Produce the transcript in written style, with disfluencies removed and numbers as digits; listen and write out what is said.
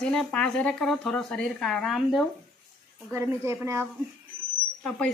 इन्हें पास रख करो, थोड़ा शरीर का आराम दो। गर्मी तो अपने आप। तो पैसा।